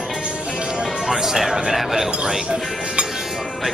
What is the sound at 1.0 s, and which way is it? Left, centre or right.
Speech, centre.